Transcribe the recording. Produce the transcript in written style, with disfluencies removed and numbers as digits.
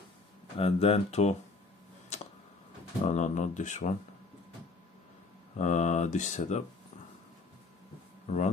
And then to, oh no, not this one, this setup, run.